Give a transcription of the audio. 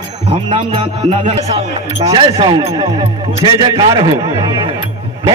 हम नाम ना जय साउंड, जय जयकार हो।